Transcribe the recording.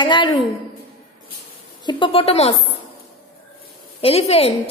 Kangaroo, hippopotamus, elephant.